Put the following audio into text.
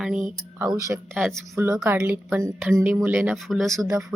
आणि पाहू शकता आज फुलं काढलीत, पण थंडीमुळे ना फुलंसुद्धा.